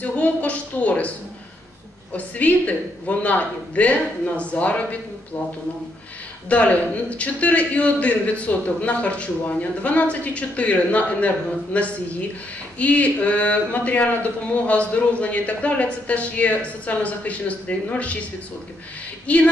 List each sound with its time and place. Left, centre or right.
0.0 s speech: left
2.1 s speech: left
6.5 s speech: left
19.2 s speech: left